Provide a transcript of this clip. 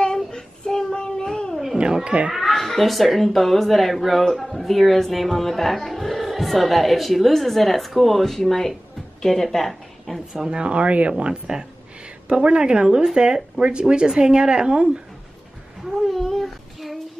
Say my name. Okay. There's certain bows that I wrote Vera's name on the back so that if she loses it at school, she might get it back. And so now Aria wants that. But we're not gonna lose it. We just hang out at home. Mommy, can